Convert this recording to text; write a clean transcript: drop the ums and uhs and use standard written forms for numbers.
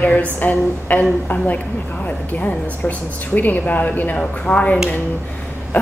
And I'm like, oh my God, again, this person's tweeting about, you know, crime and